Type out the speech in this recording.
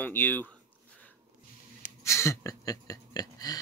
You?